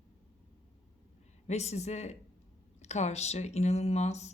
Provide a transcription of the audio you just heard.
Ve size karşı inanılmaz.